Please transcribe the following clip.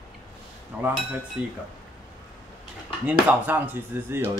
好啦，再吃一个。明天早上其实是有。